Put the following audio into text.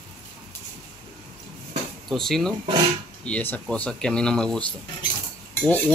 Tocino y esa cosa que a mí no me gusta.